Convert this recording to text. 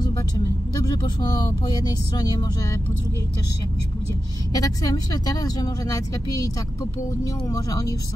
Zobaczymy. Dobrze poszło po jednej stronie, może po drugiej też jakoś pójdzie. Ja tak sobie myślę teraz, że może nawet lepiej tak po południu, może oni już są.